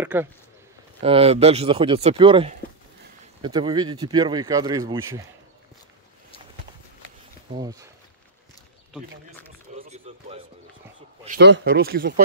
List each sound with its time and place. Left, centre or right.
0.0 s speech: centre
1.0 s speech: centre
7.5 s speech: centre
9.8 s a sound: right
11.2 s speech: right